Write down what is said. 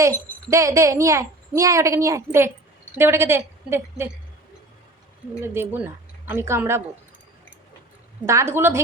দে দে, নিয়ে আয়, নিয়ে আয় ওটাকে, নিয়ে আয়, দে দে ওটাকে, দে দে দে। বলে দেবো না, আমি কামড়াবো। দাঁতগুলো ভেঙে।